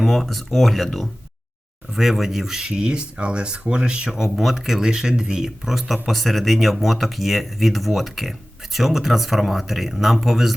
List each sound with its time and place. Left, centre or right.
0.0 s speech: centre
4.1 s speech: centre